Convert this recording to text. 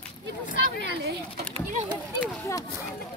Ini susah ni, Ale. Ini penting.